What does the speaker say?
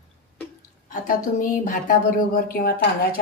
आता तुम्ही भाताबरोबर किंवा तांदळाच्या.